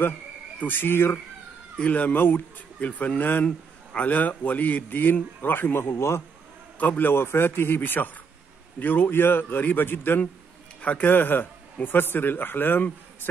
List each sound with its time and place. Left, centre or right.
0.6 s a man's voice: left
1.8 s a man's voice: left
6.8 s a man's voice: left
10.8 s a man's voice: left
11.1 s a man's voice: left